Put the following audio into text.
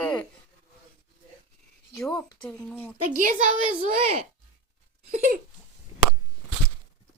Йоптер, ну. Такі завезли.